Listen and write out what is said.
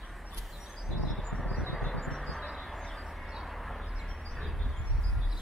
(no speech)